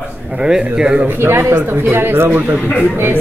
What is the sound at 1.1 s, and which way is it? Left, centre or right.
Speech, right.